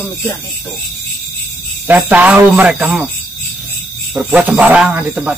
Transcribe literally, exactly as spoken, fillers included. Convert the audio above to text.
Pemikiran itu. Saya tahu mereka berbuat sembarangan di tempat.